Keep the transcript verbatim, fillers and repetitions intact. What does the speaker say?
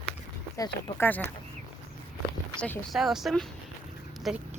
Teraz wam pokażę, co się stało z tym.